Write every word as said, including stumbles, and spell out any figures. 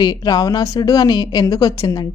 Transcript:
రావణాసురుడు అని ఎందుకు వచ్చిందంటే.